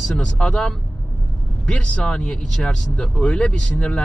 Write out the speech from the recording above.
Adam bir saniye içerisinde öyle bir sinirlendi.